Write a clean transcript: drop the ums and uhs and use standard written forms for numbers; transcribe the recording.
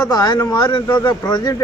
ఆయన మారిన తర్వాత ప్రజెంట్.